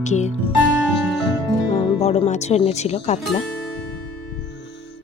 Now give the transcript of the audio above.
বড় মাছও এনেছিল, কাতলা।